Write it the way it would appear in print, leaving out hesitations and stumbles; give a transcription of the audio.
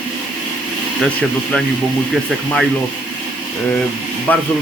Też się dotlenił, bo mój piesek Milo bardzo